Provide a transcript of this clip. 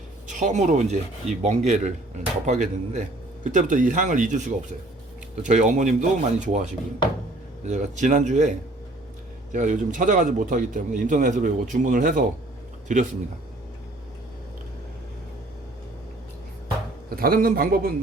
처음으로 이제 이 멍게를 접하게 됐는데 그때부터 이 향을 잊을 수가 없어요. 또 저희 어머님도 많이 좋아하시고요. 제가 지난주에 제가 요즘 찾아가지 못하기 때문에 인터넷으로 이거 주문을 해서 드렸습니다. 다듬는 방법은